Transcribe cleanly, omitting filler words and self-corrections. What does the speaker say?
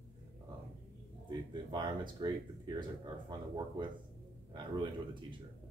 The environment's great, the peers are fun to work with, and I really enjoy the teacher.